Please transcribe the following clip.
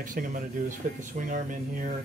Next thing I'm going to do is fit the swing arm in here.